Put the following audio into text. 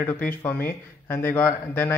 Rupees for me, and then I